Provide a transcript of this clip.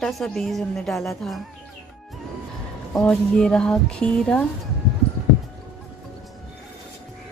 सा बीज हमने डाला था। और ये रहा खीरा।